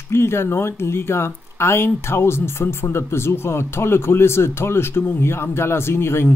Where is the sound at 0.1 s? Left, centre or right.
Left.